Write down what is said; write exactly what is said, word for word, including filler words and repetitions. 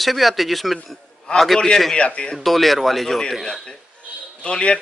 से भी आते हैं जिसमें आगे हाँ, दो लेयर पीछे भी आती है। दो लेयर वाले जो होते हैं। दो लेयर भी आते हैं। दो लेयर।